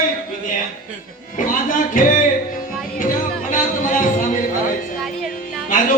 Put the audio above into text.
किती? माझा खेळ तुझ्या फडात मला सामील करायचा. माझं.